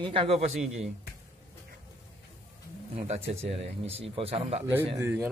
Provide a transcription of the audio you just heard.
Ini kanggo apa sing iki? Tak jejer ngisi pulsa tak Lah iki.